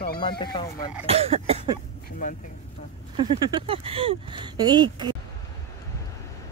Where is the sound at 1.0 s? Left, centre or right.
Right.